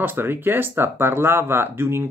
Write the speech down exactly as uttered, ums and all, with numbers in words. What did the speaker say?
Nostra richiesta parlava di un